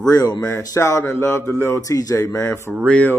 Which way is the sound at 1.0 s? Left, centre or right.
Left.